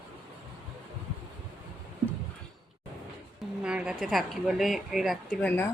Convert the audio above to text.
মার কাছে থাকি বলে এই রাত্রিবেলা।